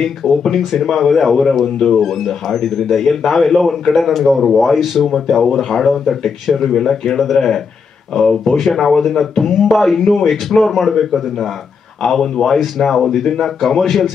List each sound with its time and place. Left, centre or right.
0.4 s a man's voice: centre